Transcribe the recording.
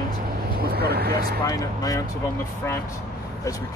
We've got a gas bayonet mounted on the front. As we